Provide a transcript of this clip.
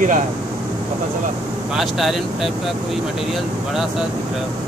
गिरा है पता चला? Cast iron type का कोई मटेरियल बड़ा सा दिख रहा है।